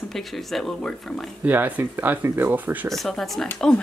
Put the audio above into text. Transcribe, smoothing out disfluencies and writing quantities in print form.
Some pictures that will work for my. Yeah, I think they will for sure. So that's nice. Oh my.